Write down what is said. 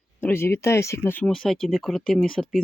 Друзі, вітаю всіх на своєму сайті "Декоративний сад".